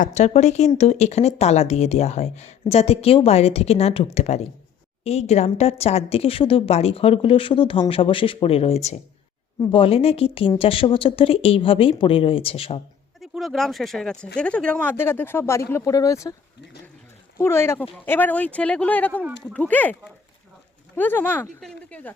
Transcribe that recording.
7টার পরে কিন্তু এখানে তালা দিয়ে দেওয়া হয়, যাতে কেউ বাইরে থেকে না ঢুকতে পারে। এই গ্রামটার চারদিকে শুধু বাড়িঘরগুলো শুধু ধ্বংসাবশেষ পড়ে রয়েছে। বলে নাকি 300-400 বছর ধরে এইভাবেই পড়ে রয়েছে সব। পুরো গ্রাম শেষ হয়ে গেছে, দেখেছো কিরকম অর্ধেক অর্ধেক সব বাড়িগুলো পড়ে রয়েছে, পুরো এরকম। এবার ওই ছেলেগুলো এরকম ঢুকে, বুঝেছো মা?